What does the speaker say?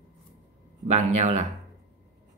Bằng nhau là.